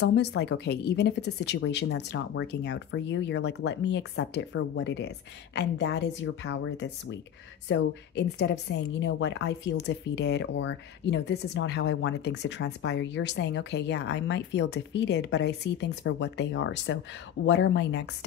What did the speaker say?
Almost like, okay, even if it's a situation that's not working out for you, you're like, let me accept it for what it is. And that is your power this week. So instead of saying, you know what, I feel defeated, or, you know, this is not how I wanted things to transpire, you're saying, okay, yeah, I might feel defeated, but I see things for what they are. So what are my next